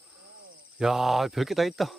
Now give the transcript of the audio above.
야, 별게 다 있다.